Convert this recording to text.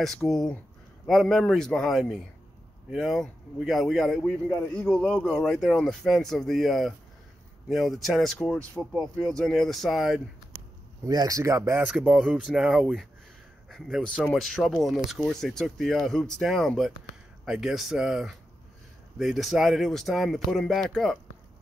School. A lot of memories behind me. You know, we even got an Eagle logo right there on the fence of the, you know, the tennis courts, football fields on the other side. We actually got basketball hoops now. There was so much trouble in those courts, they took the hoops down, but I guess they decided it was time to put them back up.